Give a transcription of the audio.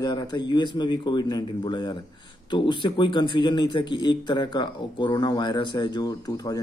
जा रहा था, यूएस में भी कोविड-19 बोला जा रहा था। तो उससे कोई कंफ्यूजन नहीं था कि एक तरह का कोरोना वायरस है जो 2000।